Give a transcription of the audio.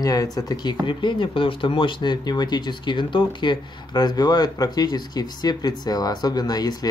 Меняются такие крепления, потому что мощные пневматические винтовки разбивают практически все прицелы, особенно если